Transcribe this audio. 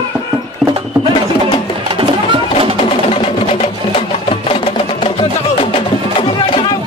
(no speech)